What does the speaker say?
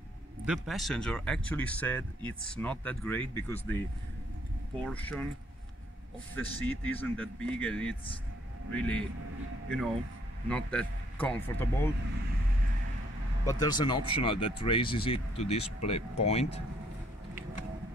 The passenger actually said it's not that great because the portion of the seat isn't that big and it's really, you know, not that comfortable. But there's an optional that raises it to this point.